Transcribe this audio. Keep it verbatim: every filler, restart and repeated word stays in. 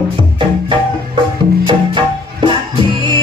(no speech)